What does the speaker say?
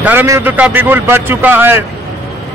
धर्म युद्ध का बिगुल बज चुका है।